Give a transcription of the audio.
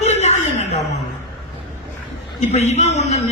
ஒரு நியாயம் வேண்டாமா? இப்ப இவன் ஒண்ணு.